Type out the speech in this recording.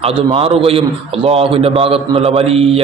അത് മാറുകയും അള്ളാഹുവിന്റെ ഭാഗത്തു നിന്നുള്ള വലിയ